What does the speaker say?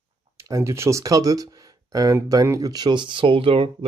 And you just cut it, and then you just solder.